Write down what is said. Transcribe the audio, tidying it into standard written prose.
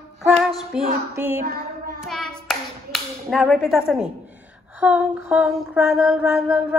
Crash, beep, beep. Crash, beep, beep. Now repeat after me. Honk, honk, rattle, rattle,